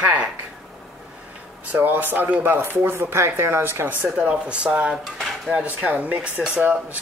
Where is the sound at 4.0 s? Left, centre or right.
Right.